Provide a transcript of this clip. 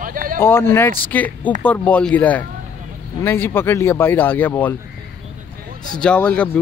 और नेट्स के ऊपर बॉल गिरा है। नहीं जी, पकड़ लिया, बाहर आ गया बॉल। सजावल का।